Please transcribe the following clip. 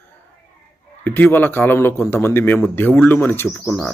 ఇటీవల కాలంలో కొంతమంది మేము దేవుళ్ళమని చెప్పుకున్నారు.